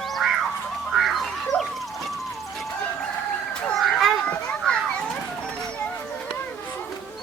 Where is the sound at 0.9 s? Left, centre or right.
Centre.